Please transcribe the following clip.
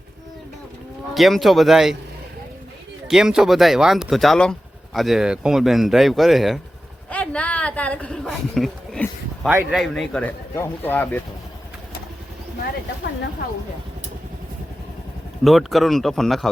કેમ છો બધાય? કેમ છો બધાય? વાંધ તો ચાલો, આજે કોમલબેન ડ્રાઈવ કરે છે. એ ના, તારે કરવાની. ભાઈ ડ્રાઈવ નહીં કરે તો હું તો આ બેઠો. મારે ટફન ન ખાવું છે. 1.5 કરોડનું ટફન નખાવ.